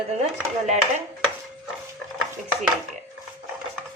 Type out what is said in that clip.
ഇതൊന്ന് നല്ലതായിട്ട് മിക്സ് ചെയ്യുക.